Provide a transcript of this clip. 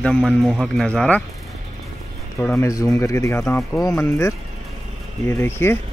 एकदम मनमोहक नज़ारा। थोड़ा मैं जूम करके दिखाता हूँ आपको मंदिर। ये देखिए।